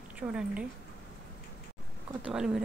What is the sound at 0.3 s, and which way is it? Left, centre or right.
Speech, centre.